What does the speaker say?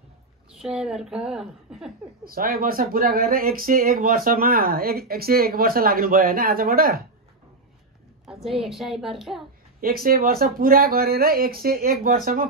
100 वर्ष। 100 वर्ष पुरा गरेर 101 वर्षमा 101 वर्ष लाग्नुभयो होइन आजबाट? अझै 100 वर्ष। 100 वर्ष पुरा गरेर 101 वर्षमा।